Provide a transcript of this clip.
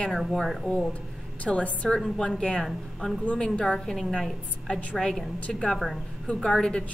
Banner wore it old, till a certain one gan, on glooming darkening nights, a dragon to govern, who guarded a